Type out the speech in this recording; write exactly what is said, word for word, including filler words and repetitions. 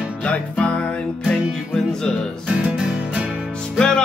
Like fine penguins. Spread.